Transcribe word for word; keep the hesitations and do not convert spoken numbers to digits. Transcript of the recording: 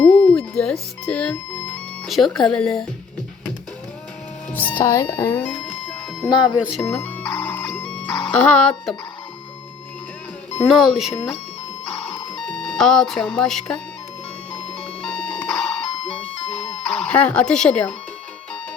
Uuu dostum. Çok havalı. Style. Aa. Ne yapıyoruz şimdi? Aha, attım. Ne oldu şimdi? A atıyorum, başka. Heh, ateş ediyorum.